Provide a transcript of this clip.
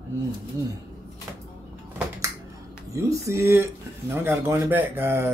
You see it. Now I gotta go in the back, guys.